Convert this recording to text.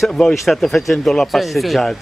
Voi state facendo la passeggiata?